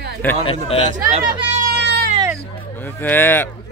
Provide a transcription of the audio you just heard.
Donovan the best ever. What's up?